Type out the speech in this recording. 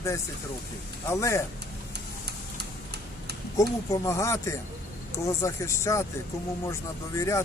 10 років. Але кому допомагати, кого захищати, кому можна довіряти.